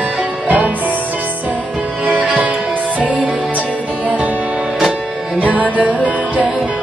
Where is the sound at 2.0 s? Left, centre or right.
Right.